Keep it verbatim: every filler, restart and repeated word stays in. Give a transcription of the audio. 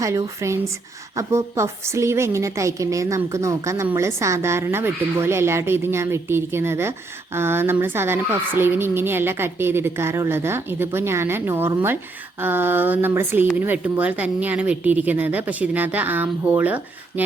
Hello friends, അപ്പോൾ puff sleeve എങ്ങനെ തയ്ക്കേണ്ടതെന്ന് നമുക്ക് നോക്കാം. നമ്മൾ സാധാരണ വെട്ടും പോലെ അല്ലാട്ടോ ഇത് ഞാൻ വെട്ടിയിരിക്കുന്നത്. നമ്മൾ സാധാരണ പഫ് സ്ലീവിന് ഇങ്ങനെയല്ല കട്ട് ചെയ്തെടുക്കാറുള്ളത്. ഇതിപ്പോൾ ഞാൻ നോർമൽ നമ്മുടെ സ്ലീവിന് വെട്ടും പോലെ തന്നെയാണ് വെട്ടിയിരിക്കുന്നത്. പക്ഷേ ഇതിനകത്ത് ആം ഹോള് ഞാൻ